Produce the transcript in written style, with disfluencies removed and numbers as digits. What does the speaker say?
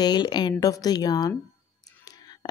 Tail end of the yarn.